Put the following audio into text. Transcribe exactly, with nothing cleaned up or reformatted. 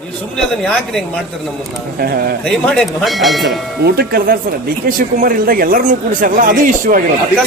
ನೀವು ಸುಮ್ಮನೆ ಅದನ್ನ ಯಾಕೆ ಹೆಂಗ್ ಮಾಡ್ತಾರೆ ನಮ್ಮನ್ನ? ದಯಮಾಡಿ ಹಂಗ್ ಮಾಡ್ಬೇಡಿ. ಸರ್, ಊಟಕ್ಕೆ ಕರ್ದಾರ sir. D K Shivakumar ಇಲ್ದಾಗ ಎಲ್ಲರನ್ನೂ ಕೂಡಿಸಾರಲ್ಲ, ಅದು ಇಶ್ಯೂ ಆಗಿರೋದು.